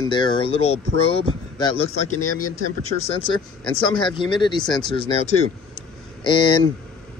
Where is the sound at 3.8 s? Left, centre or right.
Centre.